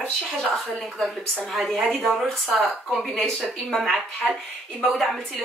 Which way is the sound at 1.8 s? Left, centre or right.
Centre.